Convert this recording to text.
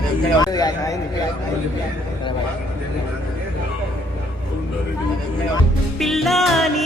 పిల్లాని.